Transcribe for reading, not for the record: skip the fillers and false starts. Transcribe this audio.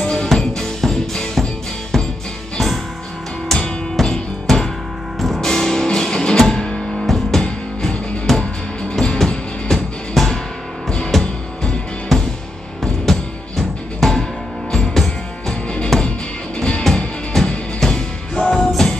Come.